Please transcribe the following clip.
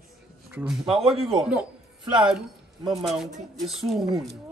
Ma obi go, fladu ma manku é surunhu.